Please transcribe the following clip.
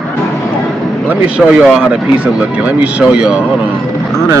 Let me show y'all how the pizza looking. Let me show y'all. Hold on. Hold on.